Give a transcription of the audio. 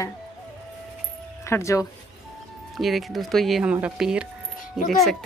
हट जाओ। ये देखिए दोस्तों, ये हमारा पेड़, ये देख सकते।